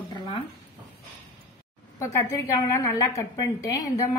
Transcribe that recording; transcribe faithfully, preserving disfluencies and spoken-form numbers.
போட்டுடலாம். இப்போ கத்திரிக்காயெல்லாம் நல்லா கட் பண்ணிட்டேன். இந்த